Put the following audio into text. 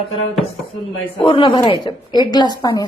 पूर्ण भरायचं, एक ग्लास पाणी.